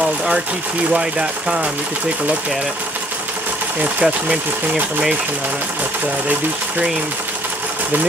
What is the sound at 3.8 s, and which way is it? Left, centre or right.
Speech, right.